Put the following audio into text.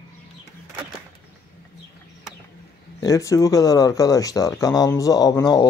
Hepsi bu kadar arkadaşlar. Kanalımıza abone.